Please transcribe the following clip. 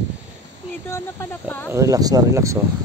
Dito na pala pa. Relax na relax oh.